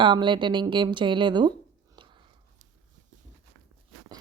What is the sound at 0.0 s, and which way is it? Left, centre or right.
Speech, centre.